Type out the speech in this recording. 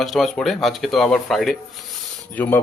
টামাজ পড়ে। আজকে তো আবার ফ্রাইডে, জুম্বা।